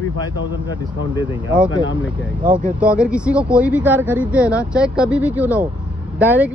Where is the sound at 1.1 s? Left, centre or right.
Centre.